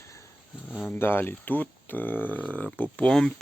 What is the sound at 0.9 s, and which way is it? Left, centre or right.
Speech, left.